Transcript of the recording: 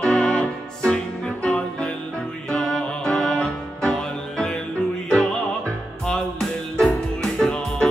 Sing Alleluia, Alleluia, Alleluia.